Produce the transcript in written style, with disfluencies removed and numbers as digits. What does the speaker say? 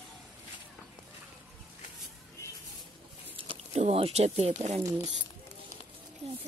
To wash the paper and use.